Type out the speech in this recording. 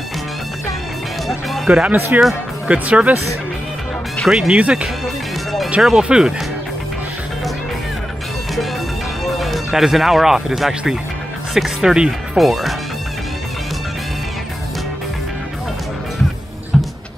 Good atmosphere, good service, great music, terrible food. That is an hour off. It is actually 6:34.